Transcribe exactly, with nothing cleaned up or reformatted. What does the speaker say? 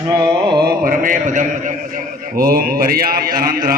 పరమే పదం. ఓం పర్యాప్తనంతర.